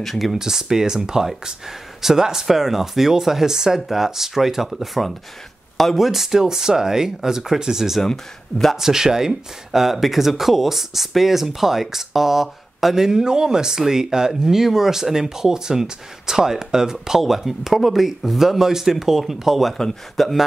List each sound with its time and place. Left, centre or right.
0.0 s speech: centre
0.4 s speech: centre
8.0 s speech: centre
8.7 s speech: centre